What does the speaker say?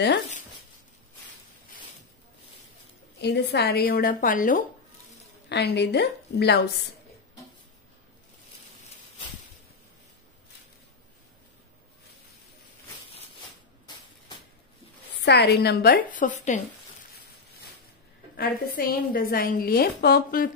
இது சாரியோட பல்லு அண்ட் இது blouse. Saree number 15. அடுத்து சேம் டிசைன்லயே பர்பிள்.